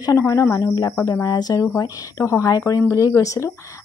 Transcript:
নহয় ন, মানুহবিলাকৰ বেমাৰ আজাৰো হয়, তো সহায় কৰিম বুলিয়েই গৈছিলোঁ।